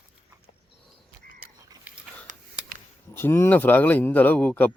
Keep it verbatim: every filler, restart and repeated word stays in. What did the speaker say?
சின்ன ஃப்ராகில் இந்த அளவு ஹூக்கப்.